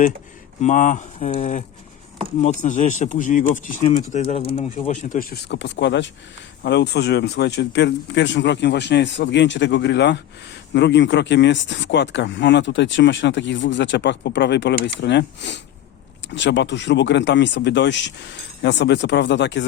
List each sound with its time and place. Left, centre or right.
0.6 s speech: left